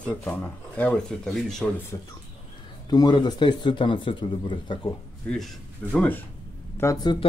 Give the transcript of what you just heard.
Crta ona. Evo je crta, vidiš ovde crtu. Tu mora da staviš crta na crtu da bude tako. Vidiš, razumeš? Ta crta.